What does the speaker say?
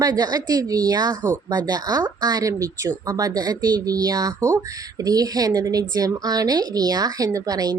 ബദഅത്തി റിയാഹു, ബദഅ ആരംഭിച്ചു. ബദഅത്തി റിയാഹു, റീഹ് എന്നതിന് ജം ആണ് റിയാഹ് എന്ന് പറയുന്നത്.